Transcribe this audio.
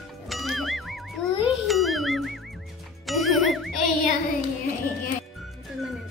Teman.